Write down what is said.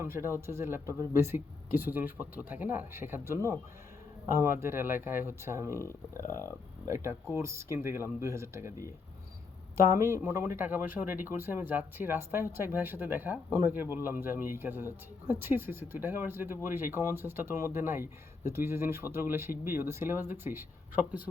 সেটা হচ্ছে যে ল্যাপটপের বেসিক কিছু জিনিসপত্র থাকে না শেখার জন্য। আমাদের এলাকায় হচ্ছে আমি একটা কোর্স কিনতে গেলাম 2000 টাকা দিয়ে। তো আমি মোটামুটি টাকা পয়সাও রেডি করছি, আমি যাচ্ছি, রাস্তায় হচ্ছে এক ভাইয়ের সাথে দেখা, ওনাকে বললাম যে আমি এই কাজে যাচ্ছি। ছি ছি ছি, তুই ঢাকা ভার্সিটিতে পড়িস, এই কমন সেন্সটা তোর মধ্যে নাই যে তুই যে জিনিসপত্রগুলো শিখবি ওদের সিলেবাস দেখছিস সব কিছু।